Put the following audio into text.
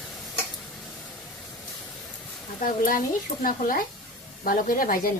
পাতাগুলো আমি শুকনা খোলায় ভালো করে ভাজা।